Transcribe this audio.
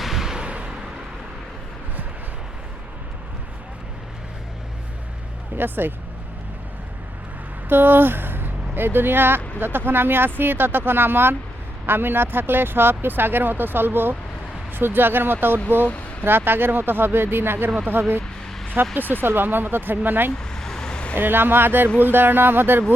ঠিক আছে? তো এই দুনিয়া যতক্ষণ আমি আছি ততক্ষণ আমার, আমি না থাকলে সব কিছু আগের মতো চলবো, সূর্য আগের মতো উঠবো, রাত আগের মতো হবে, দিন আগের মতো হবে, সব কিছু চলবো, আমার মতো থামবা নাই। এটা হলো আমাদের ভুল ধারণা, আমাদের ভুল।